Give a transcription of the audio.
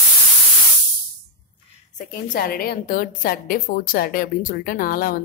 Second Saturday and third Saturday, fourth Saturday அப்படின்னு சொல்லிட்டு நாளாக வந்து.